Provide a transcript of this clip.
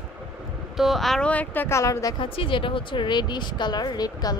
তো আরও একটা কালার দেখাচ্ছি, যেটা হচ্ছে radish colour, red colour.